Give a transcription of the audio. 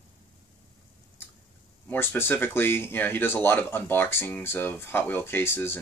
More specifically, you know, he does a lot of unboxings of Hot Wheel cases.